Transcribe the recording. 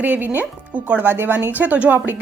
ગ્રેવીને ઉકળવા દેવાની છે. તો જો આપણી